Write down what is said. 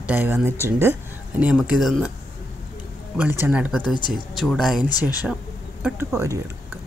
ആയി വന്നിട്ടുണ്ട്. ഇനി നമുക്കിതൊന്ന് വെളിച്ചെണ്ണ അടുപ്പത്ത് വെച്ച് ചൂടായതിന് ശേഷം ഇട്ട് കോരിയെടുക്കാം.